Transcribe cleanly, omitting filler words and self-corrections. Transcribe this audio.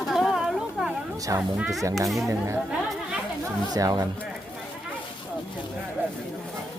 ชาวม้งจะเสียงดังนิดนึงนะ ซุมแซวกัน